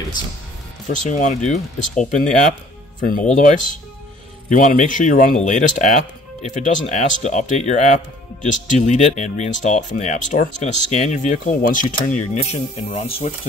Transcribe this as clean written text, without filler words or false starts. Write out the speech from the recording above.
Davidson. The first thing you want to do is open the app from your mobile device. You want to make sure you're running the latest app. If it doesn't ask to update your app, just delete it and reinstall it from the App Store. It's going to scan your vehicle once you turn your ignition and run switch to